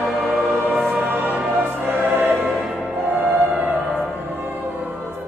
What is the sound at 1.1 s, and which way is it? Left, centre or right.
Music, right.